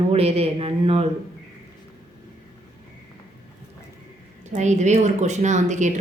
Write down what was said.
நூல் எது? நன்னூல். இதுவே ஒரு கொஷினாக வந்து கேட்டு.